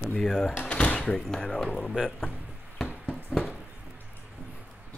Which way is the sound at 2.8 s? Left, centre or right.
Right.